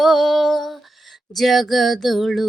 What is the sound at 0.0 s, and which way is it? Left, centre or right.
Lullaby, centre.